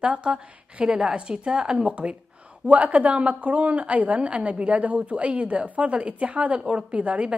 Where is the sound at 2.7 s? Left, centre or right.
Right.